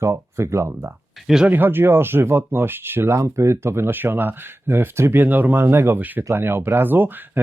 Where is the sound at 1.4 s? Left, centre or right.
Right.